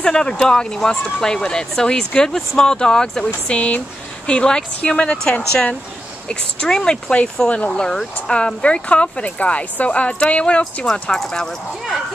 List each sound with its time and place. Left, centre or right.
0.0 s speech: centre
3.4 s speech: left
10.9 s speech: centre